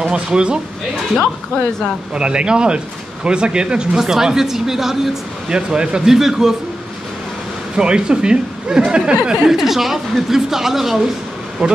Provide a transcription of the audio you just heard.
Machen wir es größer? Noch größer. Oder länger halt. Größer geht nicht. Ich muss Was, 42 Meter hat die jetzt? Ja, 42. Wie viele Kurven? Für euch zu viel. Viel zu scharf, wir driften alle raus. Oder?